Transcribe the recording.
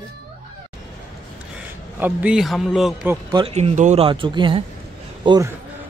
अभी हम लोग प्रॉपर इंदौर आ चुके हैं और।